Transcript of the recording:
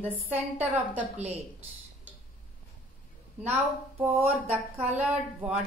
The center of the plate. Now pour the colored water.